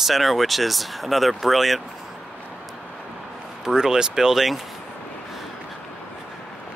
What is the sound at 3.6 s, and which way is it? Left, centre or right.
Speech, centre.